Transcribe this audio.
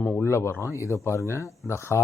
நம்ம உள்ளே வரோம். இதை பாருங்கள், இந்த.